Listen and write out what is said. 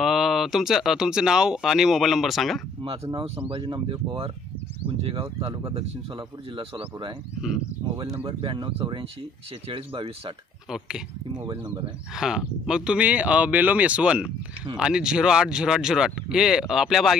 तुमचं नाव आणि mobile number सांगा. माझं नाव संभाजी नामदेव पवार, कुंजेगाव, तालुका दक्षिण सोलापूर, जिल्हा सोलापूर आहे. Mobile number 9284462260. ही मोबाईल नंबर आहे. हां, मग तुम्ही बेलोम S1 आणि 080808 हे आपल्या बागेत.